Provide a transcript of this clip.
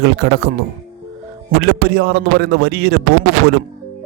കിടക്കുന്നു. മുല്ലപ്പെരിയാർ എന്ന് പറയുന്ന വലിയൊരു ബോംബ് പോലും.